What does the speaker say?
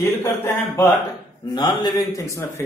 Feel करते हैं, but non living things में।